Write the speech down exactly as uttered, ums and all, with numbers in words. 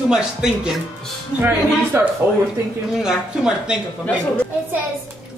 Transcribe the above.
Too much thinking. Right, and you start overthinking. Mm, too much thinking for me. It says.